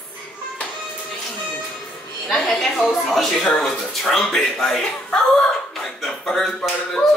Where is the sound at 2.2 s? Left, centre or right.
Centre.